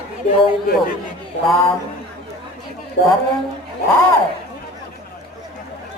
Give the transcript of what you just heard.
จงสุข3 2 1ไป